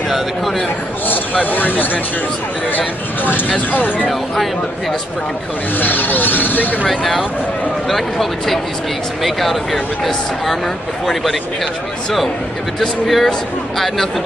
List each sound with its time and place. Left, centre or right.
0.1 s speech: centre
1.4 s speech: left
3.7 s speech: left
5.8 s speech: left
6.9 s speech: centre
13.0 s speech: centre